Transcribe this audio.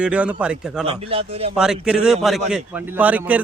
Video ഒന്ന് പറിക്ക കണ്ടോ, പറിക്കരുത്, പറിക്കരുത്.